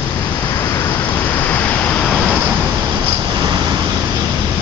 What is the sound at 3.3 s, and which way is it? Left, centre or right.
Vehicle, right.